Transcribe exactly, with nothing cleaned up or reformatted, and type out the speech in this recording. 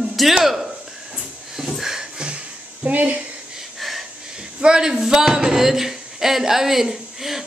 Do? I mean, I've already vomited, and I mean,